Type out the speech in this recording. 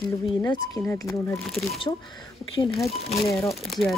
اللوينات، كاين هاد اللون هاد ال grigio، وكاين هاد ال nero ديالو.